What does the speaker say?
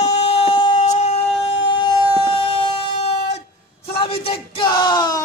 Salami Tekka.